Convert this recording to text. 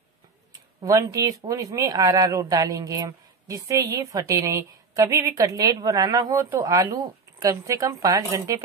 1 teaspoon इसमें अरारोट डालेंगे हम, जिससे ये फटे नहीं। कभी भी कटलेट बनाना हो तो आलू कम से कम 5 घंटे।